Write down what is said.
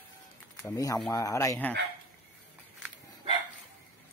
Rồi Mỹ Hồng ở đây ha.